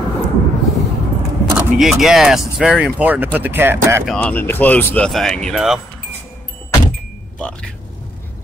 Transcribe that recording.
When you get gas, it's very important to put the cap back on and to close the thing, you know? Fuck.